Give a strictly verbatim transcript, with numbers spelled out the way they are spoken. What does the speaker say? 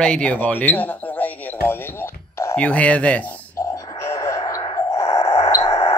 Radio volume, you hear this.